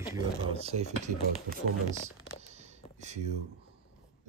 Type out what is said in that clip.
If you about safety, about performance, if you.